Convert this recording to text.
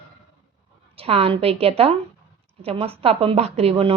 छानपैकी आता मस्त आपण भाकरी बनवू.